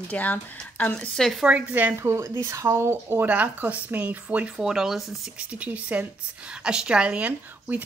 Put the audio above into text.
Down. So for example, this whole order cost me $44.62 Australian with